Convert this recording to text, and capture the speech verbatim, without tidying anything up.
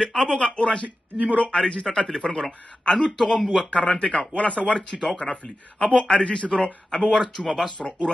Aw b'o ka Orange numéro enregistré ka téléphone kɔnɔ, a n'u tɔgɔ min b'u ka carte d'identité kan, walasa wari ci tɔ aw kana fili. A b'o enregistré dɔrɔn, a bɛ wari c'u ma, a b'a sɔrɔ.